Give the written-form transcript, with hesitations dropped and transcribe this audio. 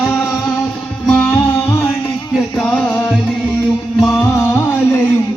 മാണിക്യതാലിയും മാലയും.